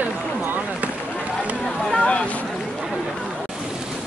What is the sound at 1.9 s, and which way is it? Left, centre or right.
Speech, left.